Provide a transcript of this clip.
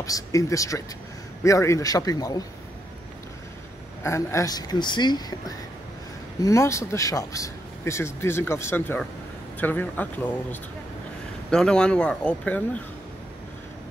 In the street. We are in the shopping mall, and as you can see, most of the shops, this is Dizengoff Center, Tel Aviv, are closed. The only one who are open